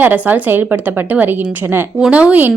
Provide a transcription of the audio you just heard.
அரசால் செயல்படுத்தப்பட்டு வருகின்றன. உணவு.